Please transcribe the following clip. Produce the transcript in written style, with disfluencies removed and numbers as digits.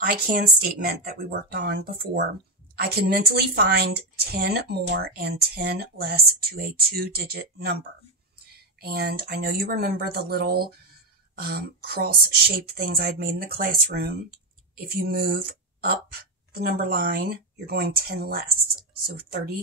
I can statement that we worked on before. I can mentally find 10 more and 10 less to a two-digit number. And I know you remember the little cross-shaped things I'd made in the classroom. If you move up the number line, you're going 10 less. So 30.